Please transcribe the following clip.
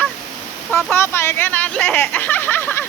พอพ่อไปแค่นั้นแหละ